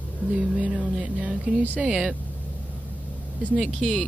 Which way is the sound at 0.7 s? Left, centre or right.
Centre.